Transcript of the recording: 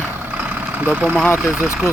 Допомагати в зв'язку.